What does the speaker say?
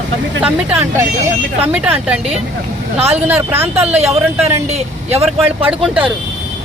సమ్మిట అంటండి, సమ్మిట అంటండి. 4.5 ప్రాంతాల్లో ఎవరుంటారండి? ఎవరికి వాళ్ళు పడుకుంటారు.